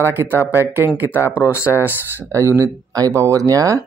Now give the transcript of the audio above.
Kita packing, kita proses unit iPower-nya.